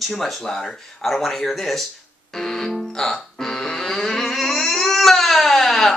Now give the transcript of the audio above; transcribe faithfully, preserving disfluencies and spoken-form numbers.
Too much louder. I don't want to hear this. Mm, uh, mm, ah.